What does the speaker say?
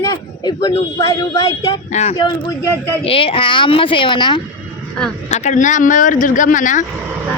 ఇప్పుడు నువ్వు 10 రూపాయలు ఇస్తే దేవుని పూజ చేస్తుంది. ఏ ఆ అమ్మ సేవనా? అక్కడ ఉన్న అమ్మ ఎవరు? దుర్గమ్మనా?